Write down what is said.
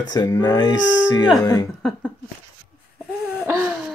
That's a nice ceiling.